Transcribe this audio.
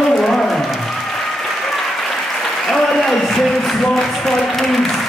One. Alright guys, can you swap spot please?